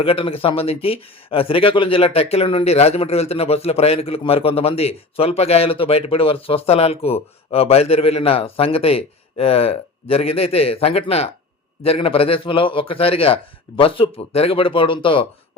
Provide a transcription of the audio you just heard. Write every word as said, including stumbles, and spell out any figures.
దుర్ఘటనకు సంబంధించి ఆ, శ్రీకాకుళం జిల్లా టెక్కలి నుండి రాజమండ్రి వెళ్తున్న బస్సుల ప్రయాణికులకు మరికొంతమంది స్వల్ప గాయాలతో బయటపడి వారి స్వస్థలాలకు ఆ, బయలుదేరి వెళ్ళిన సంగతి ఆ, జరిగింది. అయితే సంఘటన జరిగిన ప్రదేశంలో ఒక్కసారిగా బస్సు తిరగబడిపోవడంతో.